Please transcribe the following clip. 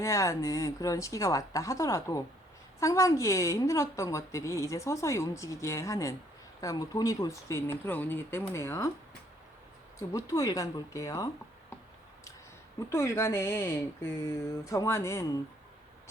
해야 하는 그런 시기가 왔다 하더라도 상반기에 힘들었던 것들이 이제 서서히 움직이게 하는, 그러니까 뭐 돈이 돌 수도 있는 그런 운이기 때문에요. 무토일간 볼게요. 무토일간의 그 정화는